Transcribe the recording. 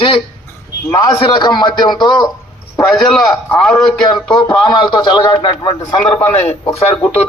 నాసిరకం మద్యంతో ప్రజల ఆరోగ్యంతో ప్రాణాలతో చెలగాటినటువంటి సందర్భాన్ని ఒకసారి గుర్తుకు.